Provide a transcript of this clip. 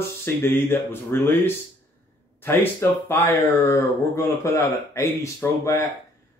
CD that was released, Taste of Fire. We're going to put out an 80s throwback.